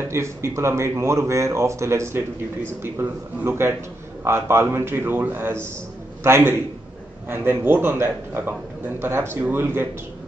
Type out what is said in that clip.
If people are made more aware of the legislative duties, if people look at our parliamentary role as primary and then vote on that account, then perhaps you will get